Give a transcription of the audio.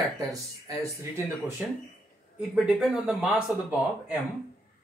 Factors as written in the question. It may depend on the mass of the bob M.